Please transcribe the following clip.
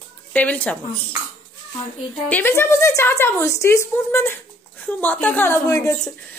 Table চামচ। আর এটা table চামচ না, চা চামচ, টি স্পুন, মানে মাথা খারাপ হয়ে গেছে।